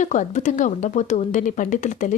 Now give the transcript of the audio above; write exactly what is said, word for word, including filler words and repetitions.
అద్భుతంగా ఉండబోతూ ఉందని పండితులు తెలియ.